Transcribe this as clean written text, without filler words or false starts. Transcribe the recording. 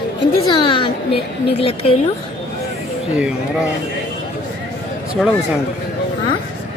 ఎంత నీకు లెక్క ఇల్లు? ఏమోరా, చూడాలి సంగతి. ఆ?